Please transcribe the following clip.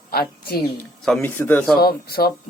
আর চিনি। সব মিক্সিতে সব। সব।